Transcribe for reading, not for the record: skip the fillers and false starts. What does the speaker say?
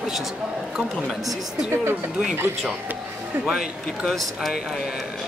Questions, compliments. You're doing a good job. Why? Because I